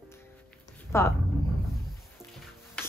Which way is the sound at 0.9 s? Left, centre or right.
Centre.